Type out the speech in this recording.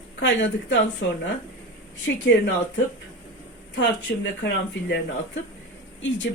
Kaynadıktan sonra şekerini atıp, tarçın ve karanfillerini atıp iyice.